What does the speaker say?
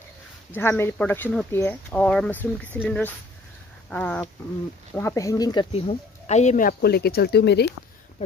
जहाँ मेरी प्रोडक्शन होती है और मशरूम की सिलेंडर्स वहाँ पे हैंगिंग करती हूँ। आइए मैं आपको लेके चलती हूँ मेरी।